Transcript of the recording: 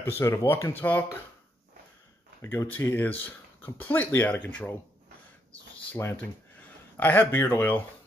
Episode of Walk and Talk. My goatee is completely out of control. It's slanting. I have beard oil.